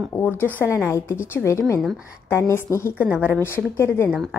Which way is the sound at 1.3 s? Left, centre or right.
Left.